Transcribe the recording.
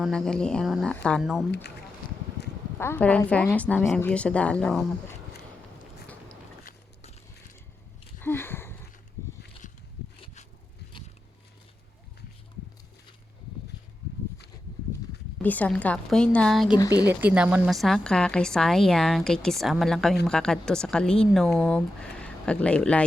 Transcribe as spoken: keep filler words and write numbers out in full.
Na gali ano na tanom. Pero in fairness, nami ang view sa dalom. Bisan kapoy na, ginpilit gid namon masaka kay sayang, kay kis-a man lang kami makakadto sa Calinog, kag layo-layo.